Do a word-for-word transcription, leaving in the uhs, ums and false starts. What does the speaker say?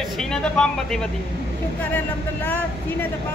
सीने ते पंप बधी वधी। शुक्र है अल्हम्दुलिल्लाह, सीने ते।